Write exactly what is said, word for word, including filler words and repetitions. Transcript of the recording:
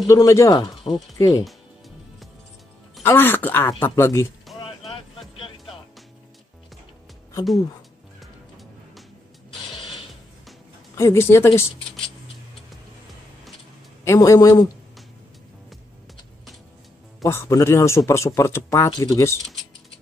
Turun aja. Oke. Alah, ke atap lagi. Aduh. Ayo guys, senjata guys. Emo, emo, emo. Wah, bener ini harus super super cepat gitu guys.